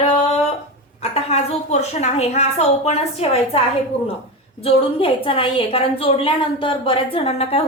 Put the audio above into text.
आता हा जो पोर्शन आहे हा असा ओपनच ठेवायचा आहे, पूर्ण जोडून घ्यायचा नाहीये, कारण जोडल्यानंतर बऱ्याच जणांना काय